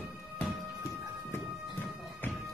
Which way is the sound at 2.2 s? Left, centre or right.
Left.